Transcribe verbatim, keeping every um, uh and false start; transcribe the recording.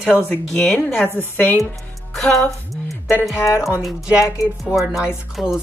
Details again. It has the same cuff that it had on the jacket for a nice closed.